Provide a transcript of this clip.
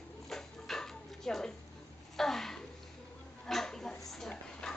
Joe, it got stuck.